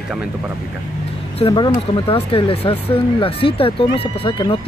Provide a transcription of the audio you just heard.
Medicamento para aplicar. Sin embargo, nos comentabas que les hacen la cita, de todos modos, a pesar de que no